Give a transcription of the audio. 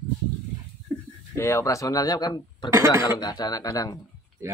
Biaya operasionalnya kan berkurang kalau nggak ada anak kandang. Ya.